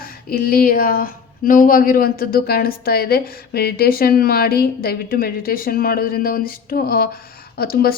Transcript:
ಇಲ್ಲಿ ನೋವಾಗಿರುವಂಥದ್ದು ಕಾಣಿಸ್ತಾ ಇದೆ. ಮೆಡಿಟೇಷನ್ ಮಾಡಿ ದಯವಿಟ್ಟು. ಮೆಡಿಟೇಷನ್ ಮಾಡೋದ್ರಿಂದ ಒಂದಿಷ್ಟು ತುಂಬ.